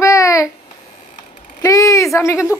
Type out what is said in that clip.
Please, আমি কিন্তু।